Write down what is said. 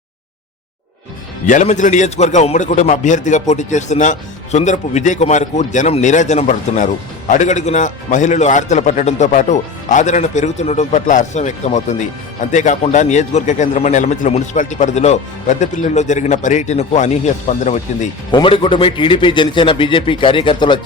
యలమంచిలి నియోజకవర్గ ఉమ్మడి కుటుంబ అభ్యర్థిగా పోటీ చేస్తున్న సుందరపు విజయ్ కుమార్ కు జనం నీరాజనం పడుతున్నారు. అడుగడుగున మహిళలు ఆర్తలు పట్టడంతో పాటు ఆదరణ పెరుగుతుండటం పట్ల హర్షం వ్యక్తమవుతుంది. అంతేకాకుండా నియోజకవర్గ కేంద్రమైన యలమంచిలి మున్సిపాలిటీ పరిధిలో పెద్దపిల్లల్లో జరిగిన పర్యటనకు అనూహ్య స్పందన వచ్చింది. ఉమ్మడి కుటుంబ టీడీపీ, జనసేన, బీజేపీ కార్యకర్తలు.